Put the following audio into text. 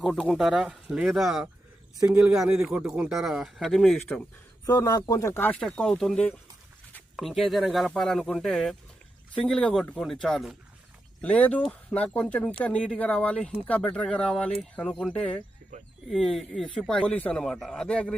కొట్టుకుంటారా లేదా సింగిల్గా అనేది కొట్టుకుంటారా, అది మీ ఇష్టం. సో నాకు కొంచెం కాస్ట్ ఎక్కువ అవుతుంది, ఇంకేదైనా కలపాలనుకుంటే సింగిల్గా కొట్టుకోండి చాలు. లేదు నాకు కొంచెం ఇంకా నీట్గా రావాలి, ఇంకా బెటర్గా రావాలి అనుకుంటే ఈ సిపాయి పోలీస్ అనమాట. అదే అగ్రి.